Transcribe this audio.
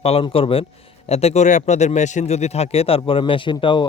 পালন করবেন। এতে করে আপনাদের মেশিন যদি থাকে, তারপরে মেশিনটাও।